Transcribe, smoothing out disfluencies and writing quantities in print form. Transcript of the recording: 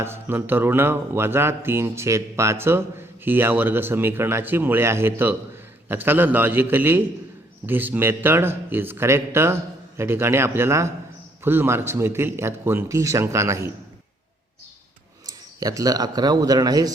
नंतर ऋण वजा 3/5 ही या वर्ग समीकरणाची मुळे आहेत. लक्षात आलं? Logically this method is correct. या ठिकाणी आपल्याला फुल मार्क्स मिळतील, यात कोणतीही शंका नाही. यातलं 11वं उदाहरण आहे.